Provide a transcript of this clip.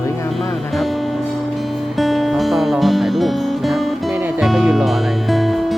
วยงามมากนะครับ เขาก็รอถ่ายรูปนะฮะไม่แน่ใจเขายืนรออะไรนะ